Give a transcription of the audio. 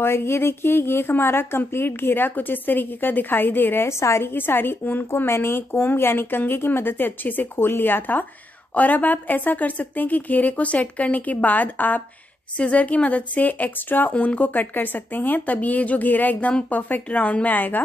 और ये देखिए, ये हमारा कंप्लीट घेरा कुछ इस तरीके का दिखाई दे रहा है। सारी की सारी ऊन को मैंने कोम्ब यानी कंघे की मदद से अच्छे से खोल लिया था। और अब आप ऐसा कर सकते हैं कि घेरे को सेट करने के बाद आप सिजर की मदद से एक्स्ट्रा ऊन को कट कर सकते हैं, तब ये जो घेरा एकदम परफेक्ट राउंड में आएगा।